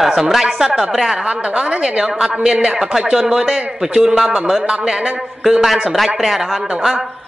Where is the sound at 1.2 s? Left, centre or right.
Right; by 3.6 s centre.